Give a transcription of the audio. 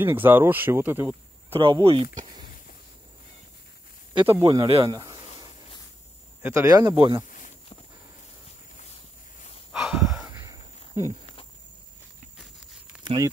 Заросший вот этой вот травой. И это больно, реально. Это реально больно. Они